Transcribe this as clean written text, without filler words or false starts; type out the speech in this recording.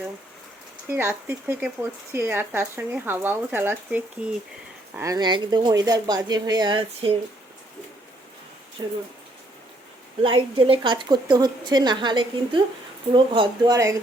সেই রাত্রির থেকে পড়ছে, আর তার সঙ্গে হাওয়াও চালাচ্ছে কি, আর একদম ওয়েদার বাজে হয়ে আছে। চলুন, লাইট জ্বেলে কাজ করতে হচ্ছে, না হলে কিন্তু পুরো ঘর দুয়ার।